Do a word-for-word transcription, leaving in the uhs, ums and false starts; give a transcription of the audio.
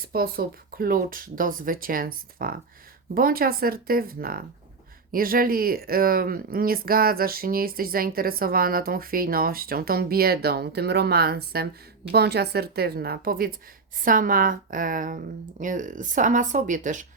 Sposób klucz do zwycięstwa. Bądź asertywna. Jeżeli ym, nie zgadzasz się, nie jesteś zainteresowana tą chwiejnością, tą biedą, tym romansem, bądź asertywna. Powiedz sama, ym, sama sobie też.